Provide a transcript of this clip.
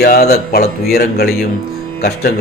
பல துயரங்களையும் கஷ்டங்களையும்.